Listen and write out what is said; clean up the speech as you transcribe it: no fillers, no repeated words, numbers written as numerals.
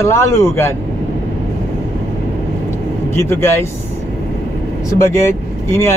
Lalu kan. Gitu guys. Sebagai ini.